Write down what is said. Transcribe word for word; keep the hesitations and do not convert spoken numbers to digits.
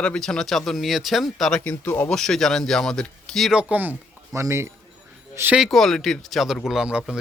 বিছানা চাদর নিয়েছেন তারা কিন্তু অবশ্যই জানেন যে আমাদের কি রকম মানে সেই কোয়ালিটির চাদরগুলো আমরা আপনাদের।